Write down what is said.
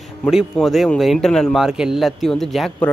முடியும் போது உங்கள் இன்டர்னல் மார்க் எல்லாத்தையும் வந்து ஜாக்.